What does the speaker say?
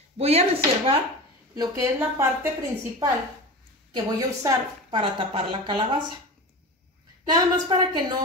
Voy a reservar lo que es la parte principal que voy a usar para tapar la calabaza. Nada más para que no